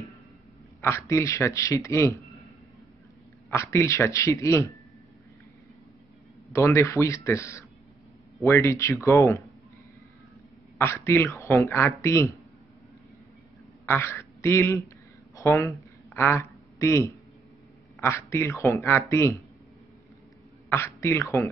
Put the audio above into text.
Ajtil xat xit'i. Ajtil xat xit'i. ¿Dónde fuiste? Where did you go? Ajtil jon'ati. Ajtil jon'ati. Ajtil jon'ati. Ajtil.